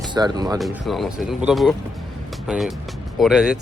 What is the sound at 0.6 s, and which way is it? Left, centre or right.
Speech, centre.